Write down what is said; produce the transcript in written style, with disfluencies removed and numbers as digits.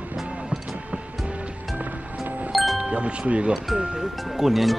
要不出一个过年。